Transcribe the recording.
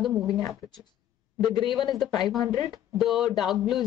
The moving averages. The gray one is the 500, the dark blue is